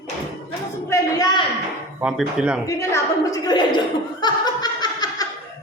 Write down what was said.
Ano sombrero yan? 150 lang. Kinalaban mo si Kuya Joe.